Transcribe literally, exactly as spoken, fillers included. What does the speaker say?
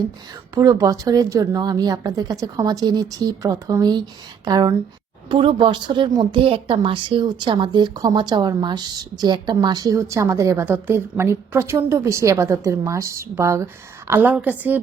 পুরো বছরের জন্য আমি আপনাদের কাছে ক্ষমা চেয়ে নিচ্ছি প্রথমেই, কারণ পুরো বছরের মধ্যে একটা মাসে হচ্ছে আমাদের ক্ষমা চাওয়ার মাস, যে একটা মাসে হচ্ছে আমাদের এবাদতের, মানে প্রচণ্ড বেশি এবাদতের মাস, বা আল্লাহর কাছে।